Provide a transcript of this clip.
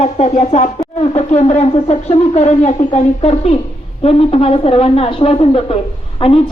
लागतात याचा अभ्यास उपकेंद्रांचं सक्षमीकरण या ठिकाणी करतील हे मी तुम्हाला सर्वांना आश्वासन देते. आणि.